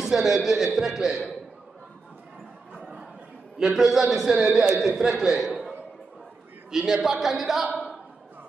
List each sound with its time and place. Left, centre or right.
0.0 s a man's voice: centre
3.5 s a man's voice: centre
5.5 s a sound: right
6.7 s a man's voice: centre